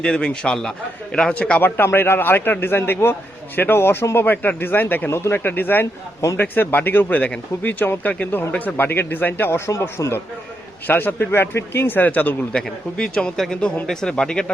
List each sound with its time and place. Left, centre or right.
0.0 s speech: centre
1.6 s a man's voice: left
9.5 s speech: left
10.8 s a man's voice: left
12.5 s speech: centre